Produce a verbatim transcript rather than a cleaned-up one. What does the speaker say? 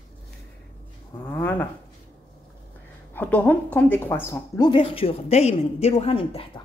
Voilà، حطوهم comme des croissants. L'ouverture دائما ديروها من تحت.